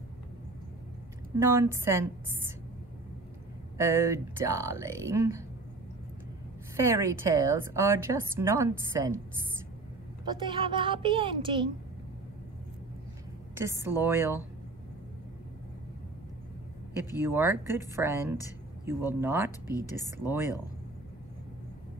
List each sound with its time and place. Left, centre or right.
1.4 s a woman's voice: centre
3.7 s a woman's voice: centre
6.9 s a woman's voice: centre
10.2 s a woman's voice: centre
13.6 s a woman's voice: centre
16.9 s a woman's voice: centre